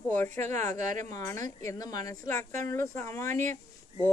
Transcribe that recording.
പോഷകാഹാരമാണ് എന്ന് മനസ്സിലാക്കാനുള്ള സാമാന്യ.